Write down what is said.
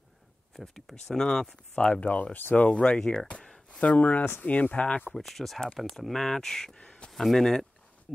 50% off, $5. So right here, Thermarest Ampack, which just happens to match. I'm in it.